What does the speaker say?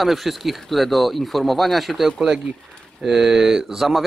Wszystkich, które do informowania się tego kolegi. Zamawiamy.